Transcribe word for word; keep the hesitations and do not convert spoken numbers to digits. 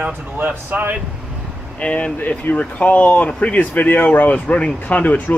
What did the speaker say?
Down to the left side, and if you recall in a previous video where I was running conduits really